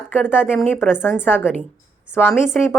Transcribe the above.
કરતાં તેમની પ્રશંસા કરી. સ્વામીશ્રી.